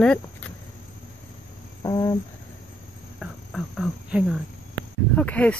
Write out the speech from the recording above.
It. Oh, hang on. Okay,